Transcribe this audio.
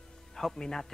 Help me not to.